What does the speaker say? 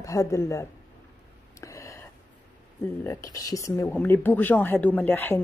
بهاد كيفاش يسميوهم les bourgeons هادو اللي رايحين.